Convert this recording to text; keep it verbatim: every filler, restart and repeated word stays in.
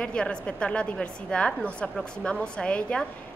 Y a respetar la diversidad, nos aproximamos a ella.